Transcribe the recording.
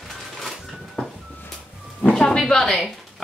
Chubby bunny.